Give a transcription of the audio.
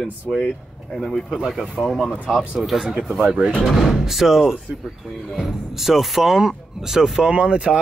In suede, and then we put like a foam on the top so it doesn't get the vibration. So super clean. So foam on the top.